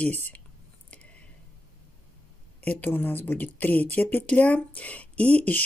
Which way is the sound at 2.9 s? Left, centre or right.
Left.